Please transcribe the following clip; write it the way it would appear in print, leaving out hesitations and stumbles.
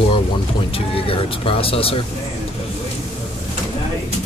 1.2 gigahertz processor.